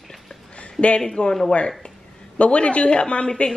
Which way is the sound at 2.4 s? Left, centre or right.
Left.